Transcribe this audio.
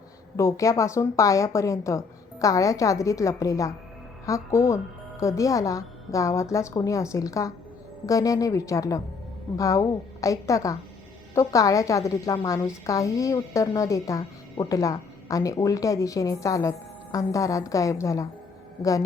डोक्यापासून पायापर्यंत काळ्या चादरीत लपलेला. हा कोण? कधी आला? गावातलाच कोणी असेल का? गण्याने विचारलं. भाऊ, ऐकता का? तो काळ्या चादरीतला माणूस काहीही उत्तर न देता उठला आणि उलट्या दिशेने चालत अंधारात गायब झाला. गण्या.